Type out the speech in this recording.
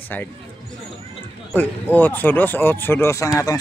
Side. Uy, 8-2, 8-2 ang atong.